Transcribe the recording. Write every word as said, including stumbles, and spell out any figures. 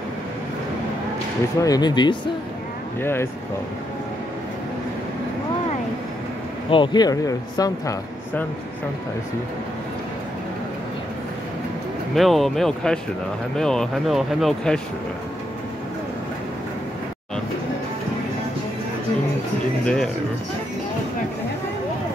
Which one? You mean this? Yeah, it's closed. Why? Oh, here, here, Santa, Santa, Santa is here. 没有没有开始呢，还没有还没有还没有开始。啊，in in there.